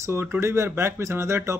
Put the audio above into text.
So today we are back with another top